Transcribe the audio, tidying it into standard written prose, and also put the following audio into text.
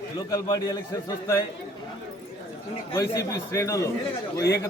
Local body elections వస్తాయి. YCP శ్రేణులు ఏక.